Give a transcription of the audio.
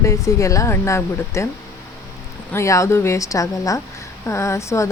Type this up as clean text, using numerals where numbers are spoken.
ಡೇಸಿಗೆಲ್ಲ ಹಣ್ಣಾಗ್ಬಿಡುತ್ತೆ, ಯಾವುದು ವೇಸ್ಟ್ ಆಗಲ್ಲ. ಸೊ ಅದು.